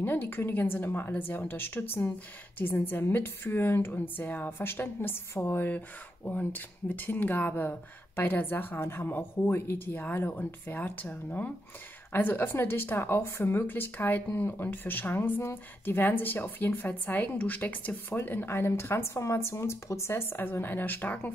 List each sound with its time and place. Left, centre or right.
0.0 s a woman's voice: left